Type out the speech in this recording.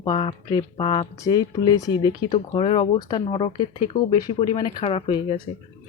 বাপ রে বাপ, যেই তুলেছি দেখি তো ঘরের অবস্থা নরকের থেকেও বেশি পরিমাণে খারাপ হয়ে গেছে।